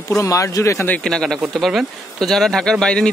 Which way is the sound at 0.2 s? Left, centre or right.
Left.